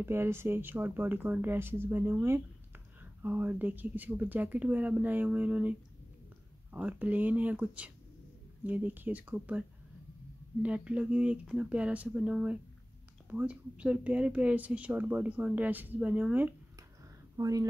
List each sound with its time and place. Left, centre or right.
0.0 s speech: right
10.6 s speech: centre
17.4 s a woman's voice: right